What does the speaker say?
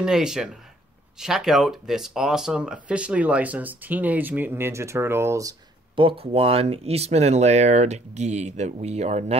Nation, check out this awesome, officially licensed Teenage Mutant Ninja Turtles Book 1 Eastman and Laird gi that we are now.